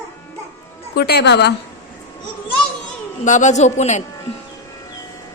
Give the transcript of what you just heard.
कुठे आहे बाबा? बाबा झोपून आहेत.